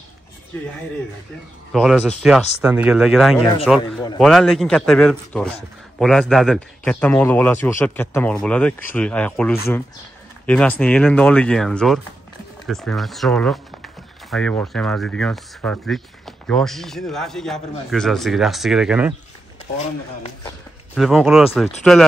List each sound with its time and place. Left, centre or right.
1.7 s speech: centre
19.8 s speech: centre
20.9 s speech: centre